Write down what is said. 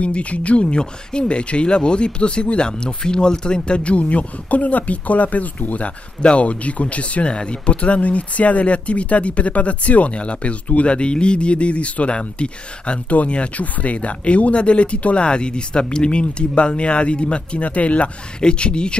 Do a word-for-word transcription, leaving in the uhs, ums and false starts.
quindici giugno, invece i lavori proseguiranno fino al trenta giugno con una piccola apertura. Da oggi i concessionari potranno iniziare le attività di preparazione all'apertura dei lidi e dei ristoranti. Antonia Ciuffreda è una delle titolari di stabilimenti balneari di Mattinatella e ci dice